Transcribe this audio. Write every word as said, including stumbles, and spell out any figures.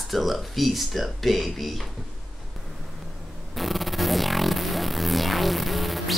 Hasta la vista, baby.